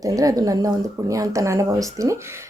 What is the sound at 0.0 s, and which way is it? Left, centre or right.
Speech, right.